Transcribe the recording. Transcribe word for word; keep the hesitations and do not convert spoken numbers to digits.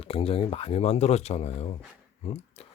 굉장히 많이 만들었잖아요. 응?